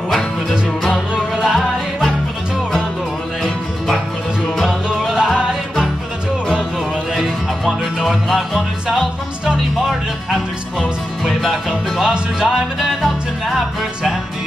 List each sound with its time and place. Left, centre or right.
1.1 s music: centre
4.8 s music: centre
7.2 s music: centre
11.2 s music: centre
12.1 s music: right
12.8 s music: centre